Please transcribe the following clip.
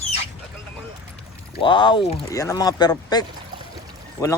Wow, yan ang mga perfect. Walang